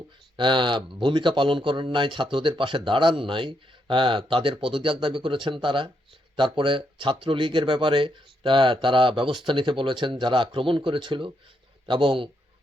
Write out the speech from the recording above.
ভূমিকা পালন করেন নাই, ছাত্রদের পাশে দাঁড়ান নাই, তাদের পদত্যাগ দাবি করেছেন তারা। তারপরে ছাত্রলীগের ব্যাপারে তারা ব্যবস্থা নিতে বলেছেন যারা আক্রমণ করেছিল, এবং